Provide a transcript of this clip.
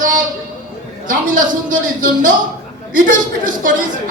জামিলা সুন্দরীর জন্য ইটুস পিটুস করিস।